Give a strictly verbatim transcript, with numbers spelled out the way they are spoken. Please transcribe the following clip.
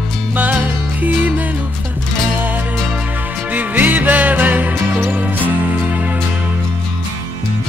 Ma chi me lo fa fare di vivere così?